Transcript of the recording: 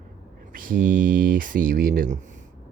P4V1